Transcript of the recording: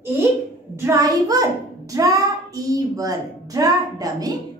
एक driver, driver, draw ड में।